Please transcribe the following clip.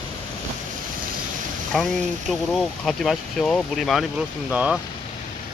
강 쪽으로 가지 마십시오. 물이 많이 불었습니다.